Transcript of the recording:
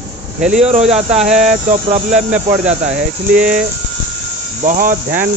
Failure हो जाता है तो प्रॉब्लम में पड़ जाता है। इसलिए बहुत ध्यान।